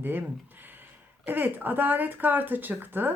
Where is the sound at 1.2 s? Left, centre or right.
Right.